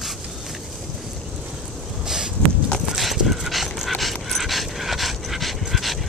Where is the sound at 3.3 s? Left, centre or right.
Centre.